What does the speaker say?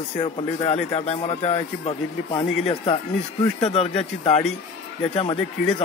पल्लवीताई आले त्या टायमाला त्याची बघितली, पाहणी केली असता निकृष्ट दर्जाची दाढी, ज्याच्यामध्ये किडे.